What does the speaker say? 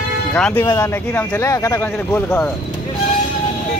गांधी मैदान की नाम छलै, कतऽ कहने छलै गोल घर।